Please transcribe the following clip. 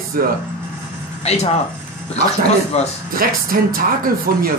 Alter! Mach deine was. Dreckstentakel von mir.